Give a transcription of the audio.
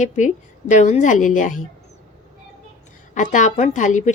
हे पीठ दळून झालेले आहे. आता आपण थालीपीठ.